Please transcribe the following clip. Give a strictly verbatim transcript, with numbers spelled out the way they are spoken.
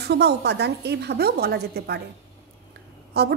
বা উপাদান এইভাবেও বলা যেতে পারে।